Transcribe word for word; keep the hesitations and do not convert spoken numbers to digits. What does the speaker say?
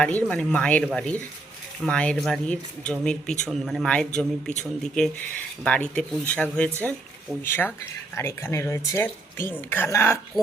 বাড়ির মানে মায়ের বাড়ির মায়ের বাড়ির জমির পিছন, মানে মায়ের জমির পিছন দিকে বাড়িতে পুঁই শাক হয়েছে, পুঁই শাক। আর এখানে রয়েছে তিনখানা।